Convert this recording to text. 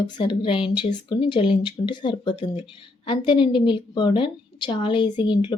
ఒకసారి గ్రైండ్ చేసుకుని జల్లించుకుంటే సరిపోతుంది. అంతేనండి, మిల్క్ పౌడర్ చాలా ఈజీగా ఇంట్లో.